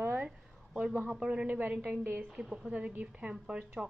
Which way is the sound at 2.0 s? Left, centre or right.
Right.